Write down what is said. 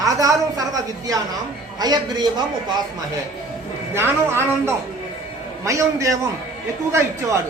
ఆధారం సర్వ విద్యానాం హయగ్రీవం ఉపాస్మహే. జ్ఞానం ఆనందం మయం దేవం ఎక్కువగా ఇచ్చేవాడు.